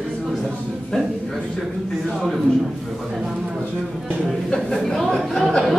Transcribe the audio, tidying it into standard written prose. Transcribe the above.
Güvenlik şefinin teyzesi oluyormuş.